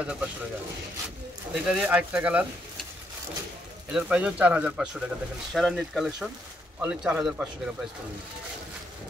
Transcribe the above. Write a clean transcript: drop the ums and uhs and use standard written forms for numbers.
4500 টাকা। এটারই আরেকটা কালার, এটার প্রাইস হচ্ছে 4500 টাকা। দেখেন সেরা net collection, only 4500 টাকা প্রাইস পড়বে।